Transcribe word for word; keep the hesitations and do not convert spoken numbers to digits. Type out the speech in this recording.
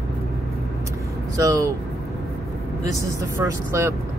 So this is the first clip.